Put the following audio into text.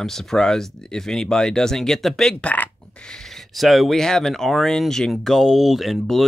I'm surprised if anybody doesn't get the big pack. So we have an orange and gold and blue.